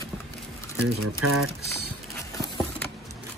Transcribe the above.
Here's our packs.